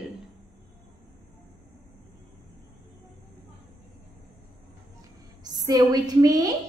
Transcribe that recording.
Say with me.